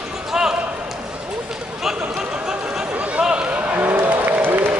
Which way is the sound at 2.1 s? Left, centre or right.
Centre.